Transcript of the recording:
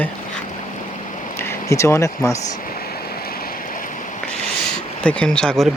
নিচে অনেক মাছ। দেখেন সাগরে।